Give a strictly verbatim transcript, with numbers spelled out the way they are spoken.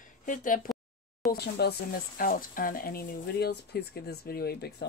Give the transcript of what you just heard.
Hit that post bell so you miss out on any new videos. Please give this video a big thumbs